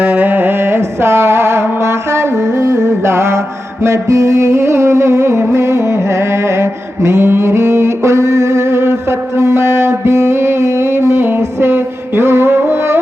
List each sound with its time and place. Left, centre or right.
0.0 s music: right